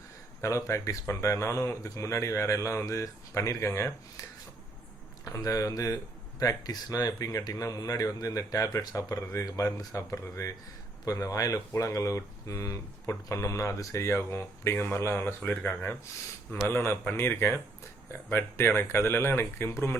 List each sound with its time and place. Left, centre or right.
0.4 s speech: left
4.2 s a sound: left
5.2 s speech: left
15.4 s speech: centre